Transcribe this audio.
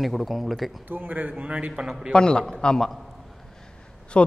பண்ணி கொடுக்கும் உங்களுக்கு. தூங்குறதுக்கு முன்னாடி பண்ணக்கூடிய பண்ணலாம். ஆமாம். ஸோ.